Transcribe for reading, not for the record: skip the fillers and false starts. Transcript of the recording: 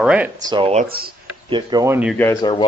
All right, so let's get going. You guys are